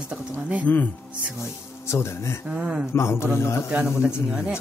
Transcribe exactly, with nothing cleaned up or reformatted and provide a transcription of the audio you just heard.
ったことがね、うん、すごい。そうだよね。うん。まあ本当に心に残ってるあの子たちにはね。